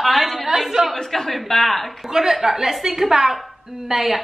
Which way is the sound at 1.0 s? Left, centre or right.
Centre.